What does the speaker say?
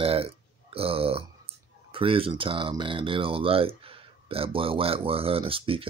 That prison time, man. They don't like that boy Wack 100 speaking.